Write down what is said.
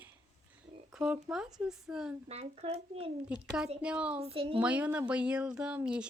Korkmaz mısın? Ben korkmuyorum. Dikkatli ol. Mayona bayıldım. Yeşil.